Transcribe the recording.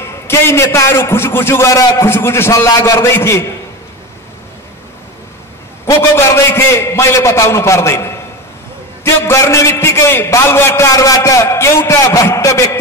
केही नेताहरू खुसुखुसु गरेर खुसुखुसु सल्लाह गर्दै थिए, को को गर्दै थिए मैले बताउनु पर्दैन। त्यो गर्ने बित्तिकै बालुवाटारबाट एउटा भ्रष्ट व्यक्ति।